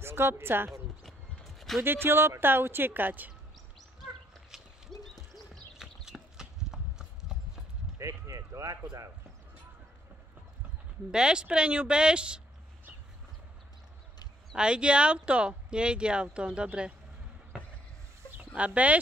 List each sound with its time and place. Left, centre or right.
0.0 s a woman's voice: right
1.0 s horse: centre
1.8 s a woman's voice: right
5.8 s clip-clop: centre
8.0 s a sound: right
11.1 s speech: centre
14.5 s speech: centre
18.4 s speech: right